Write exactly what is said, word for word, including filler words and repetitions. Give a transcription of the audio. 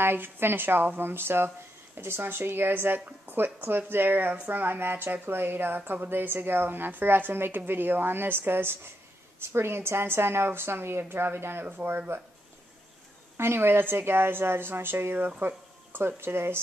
I finish all of them. So I just want to show you guys that quick clip there uh, from my match I played uh, a couple days ago, and I forgot to make a video on this because it's pretty intense. I know some of you have probably done it before, but anyway, that's it, guys. I just want to show you a little quick clip today.